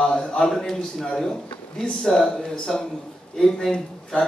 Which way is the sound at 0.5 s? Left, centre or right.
Centre.